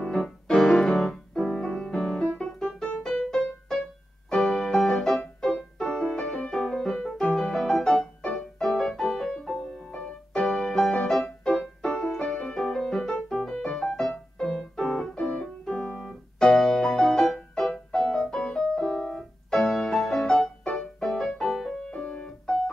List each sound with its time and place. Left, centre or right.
0.0 s piano: centre
0.6 s piano: centre
1.6 s music: centre
2.3 s piano: centre
3.3 s music: centre
8.2 s music: centre
14.8 s keyboard: centre
17.6 s music: centre
21.9 s piano: centre